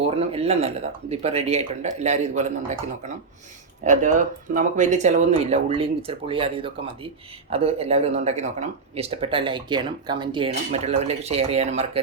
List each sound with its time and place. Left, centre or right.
0.2 s speech: centre